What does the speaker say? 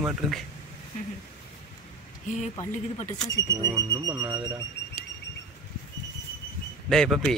மாட்டிருக்கு. ஏ பல்லுக்கு இது பட்டுச்சா செத்து. ஒன்றும் பண்ணாதடா. டேய் பப்பி.